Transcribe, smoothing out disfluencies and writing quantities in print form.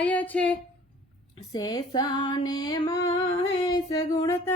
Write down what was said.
છે. શેષને મહેશ ગુણ.